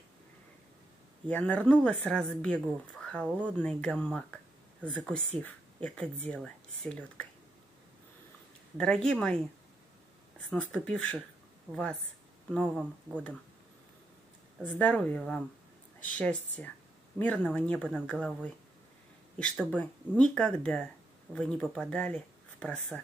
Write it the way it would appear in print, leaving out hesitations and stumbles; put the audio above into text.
Я нырнула с разбегу в холодный гамак, закусив это дело селедкой. Дорогие мои, с наступивших вас Новым годом! Здоровья вам, счастья, мирного неба над головой. И чтобы никогда вы не попадали в просак.